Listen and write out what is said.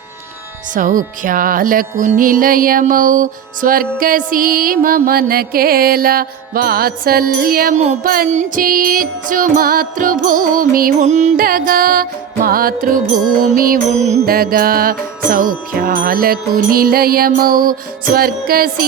సౌఖ్యాలకు నిలయమౌ స్వర్గసీమ మనకేల, వాత్సల్యము పంచి ఇచ్చు మాతృభూమి ఉండగా, మాతృభూమి ఉండగా. సౌఖ్యాలకు నిలయమౌ స్వర్గసీమ.